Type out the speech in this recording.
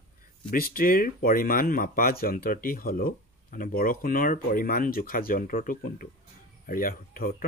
বৃষ্টিৰ পৰিমাণ মাপা যন্ত্ৰটি হলো, মানে বৰষুণৰ পৰিমাণ জোখা যন্ত্ৰটো কোনটো? আৰু ইয়াৰ শুদ্ধ উত্তৰ।